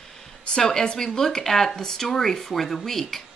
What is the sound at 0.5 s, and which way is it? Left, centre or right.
Speech, centre.